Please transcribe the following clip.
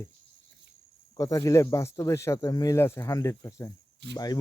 কথাগুলো বাস্তবের সাথে মিল আছে 100%। ভাই।